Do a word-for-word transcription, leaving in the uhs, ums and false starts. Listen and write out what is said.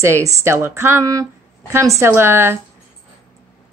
Say, Stella, come. Come, Stella.